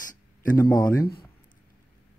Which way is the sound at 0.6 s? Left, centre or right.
Centre.